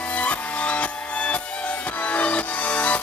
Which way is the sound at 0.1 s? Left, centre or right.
Left.